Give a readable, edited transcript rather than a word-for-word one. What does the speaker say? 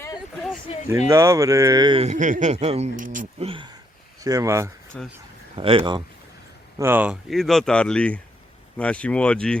Dzień dobry. Siema. Cześć. Ejo. No i dotarli nasi młodzi.